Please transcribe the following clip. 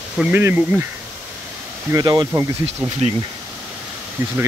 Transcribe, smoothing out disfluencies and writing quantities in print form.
Von Minimucken, die mir dauernd vorm Gesicht rumfliegen. Die sind